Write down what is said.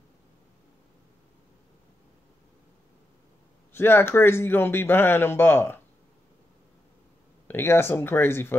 See how crazy you gonna be behind them bars. They got some crazy fucking.